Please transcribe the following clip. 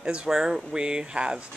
Is where we have